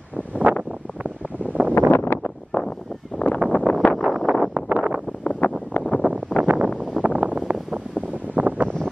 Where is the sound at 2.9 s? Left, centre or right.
Centre.